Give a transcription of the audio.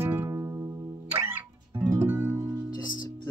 Just